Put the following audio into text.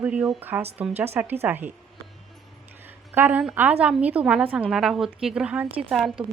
Video खास तुमच्यासाठीच आहे, कारण आज आम्ही तुम्हाला सांगणार आहोत की ग्रहांची चाल.